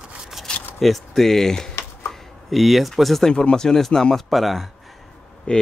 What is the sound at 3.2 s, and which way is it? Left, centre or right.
Speech, centre.